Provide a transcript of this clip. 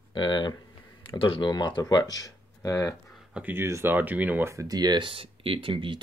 It doesn't really matter which. I could use the Arduino with the DS18B20